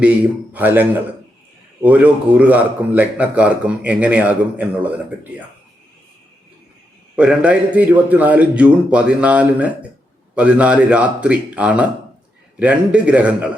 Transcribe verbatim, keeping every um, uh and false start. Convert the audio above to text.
ഫലങ്ങൾ ഓരോ കൂറുകാർക്കും ലഗ്നക്കാർക്കും എങ്ങനെയാകും എന്നുള്ളതിനെ പറ്റിയാണ്. ഇപ്പോൾ രണ്ടായിരത്തി ഇരുപത്തിനാല് ജൂൺ പതിനാലിന് പതിനാല് രാത്രി ആണ് രണ്ട് ഗ്രഹങ്ങൾ.